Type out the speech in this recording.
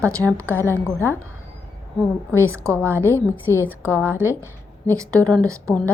పచ్చిమిరపకాయలను కూడా వేసుకోవాలి, మిక్సీ చేసుకోవాలి. నెక్స్ట్ 2 స్పూన్ల.